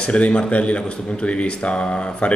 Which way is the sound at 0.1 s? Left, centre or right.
Left.